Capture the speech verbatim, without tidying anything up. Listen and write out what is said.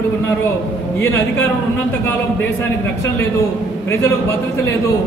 ఉన్నారో ఈయన అధికారంలో ఉన్నంతకాలం దేశానికి రక్షణ లేదు, ప్రజలకు భద్రత లేదు.